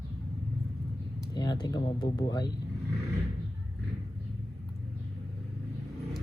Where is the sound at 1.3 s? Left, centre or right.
Centre.